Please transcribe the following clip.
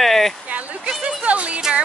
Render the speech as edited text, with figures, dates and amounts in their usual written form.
Yeah, Lucas is the leader.